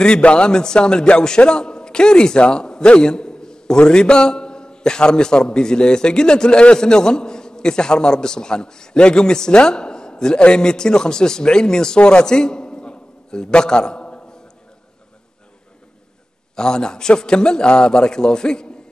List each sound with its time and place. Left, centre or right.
0.0 s a man's voice: centre
16.5 s a man's voice: centre